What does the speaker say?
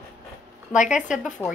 Like I said before,